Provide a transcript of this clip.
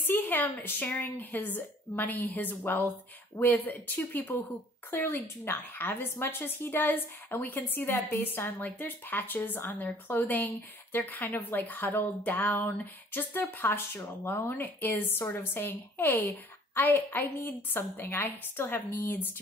See him sharing his money, his wealth with two people who clearly do not have as much as he does. And we can see that based on like there's patches on their clothing. They're kind of like huddled down. Just their posture alone is sort of saying, hey, I need something. I still have needs to